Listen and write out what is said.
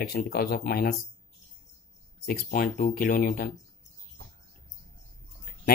Because of minus 6.2 kilonewton.